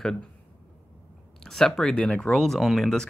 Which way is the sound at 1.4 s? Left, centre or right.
Centre.